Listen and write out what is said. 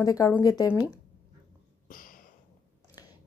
काढून घेते मी.